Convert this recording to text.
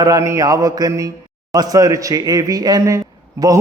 આવકની અસર છે એવી એને. વહુ.